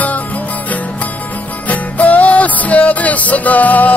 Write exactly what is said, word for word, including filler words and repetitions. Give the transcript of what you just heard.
سيدي الصلاة.